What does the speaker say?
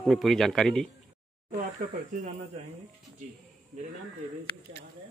आपने पूरी जानकारी दी। तो आपका परिचय जानना चाहेंगे। जी, मेरा नाम देवेंद्र सिंह चाहर है।